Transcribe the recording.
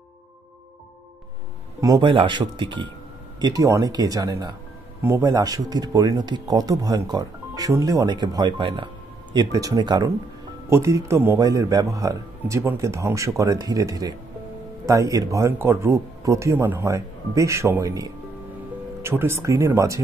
Mobile আসক্তি কি, এটি অনেকেই জানে না। মোবাইল আসক্তির পরিণতি কত ভয়ঙ্কর শুনলেও অনেকে ভয় পায় না। এর পেছনে কারণ, অতিরিক্ত মোবাইলের ব্যবহার জীবনকে ধ্বংস করে ধীরে ধীরে। তাই এর ভয়ঙ্কর রূপ প্রতীয়মান হয় বেশ সময় নিয়ে। ছোট স্ক্রিনের মাঝে।